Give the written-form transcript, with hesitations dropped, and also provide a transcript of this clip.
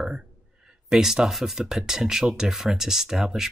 Based off of the potential difference established.